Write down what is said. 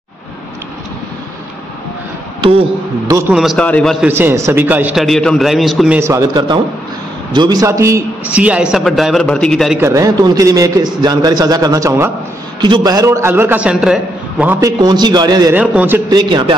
तो दोस्तों नमस्कार, एक बार फिर से सभी का study atom driving school में स्वागत करता हूं। जो भी साथी CISF driver भर्ती की तैयारी कर रहे हैं तो उनके लिए मैं एक जानकारी साझा करना चाहूँगा कि जो बहरोड अलवर का सेंटर है वहाँ पे कौन सी गाड़ियाँ दे रहे हैं और कौन से ट्रैक यहाँ पे।